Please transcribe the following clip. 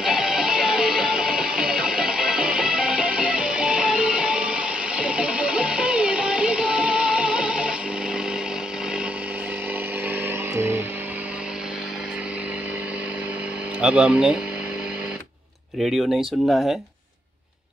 तो अब हमने रेडियो नहीं सुनना है।